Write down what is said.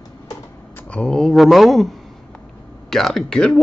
Oh, Ramon got a good one.